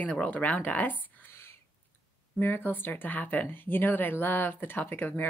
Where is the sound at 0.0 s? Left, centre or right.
Left.